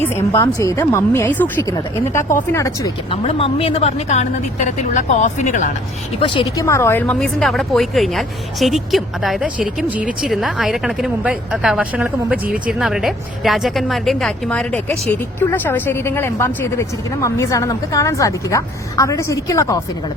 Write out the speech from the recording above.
Embalm ചെയ്ത് മമ്മിയായി സൂക്ഷിക്കുന്നത്. എന്നിട്ട് ആ കോഫിൻ അടച്ചു വെക്കും. നമ്മൾ മമ്മി എന്ന് പറഞ്ഞ് കാണുന്നത് ഇത്തരത്തിലുള്ള കോഫിനുകളാണ്. ഇപ്പൊ ശരിക്കും ആ റോയൽ മമ്മീസിന്റെ അവിടെ പോയി കഴിഞ്ഞാൽ ശരിക്കും, അതായത് ശരിക്കും ജീവിച്ചിരുന്ന ആയിരക്കണക്കിന് മുമ്പ്, വർഷങ്ങൾക്ക് മുമ്പ് ജീവിച്ചിരുന്ന അവരുടെ രാജാക്കന്മാരുടെയും രാജ്ഞിമാരുടെയൊക്കെ ശരിക്കുള്ള ശവശരീരങ്ങൾ എംബാം ചെയ്ത് വെച്ചിരിക്കുന്ന മമ്മീസാണ് നമുക്ക് കാണാൻ സാധിക്കുക, അവരുടെ ശരിക്കുള്ള കോഫിനുകൾ.